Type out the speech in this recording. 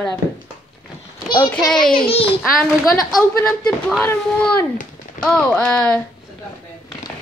Whatever. Okay, and we're gonna open up the bottom one. Oh,